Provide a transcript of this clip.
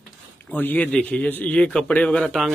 और ये देखिए, ये कपड़े वगैरह टांग।